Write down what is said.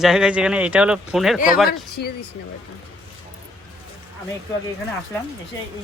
যাই হোক, যেখানে এটা হলো ফোনের কভার। ছিঁড়ে দিস না। আমি একটু আগে এখানে আসলাম, এসে এই।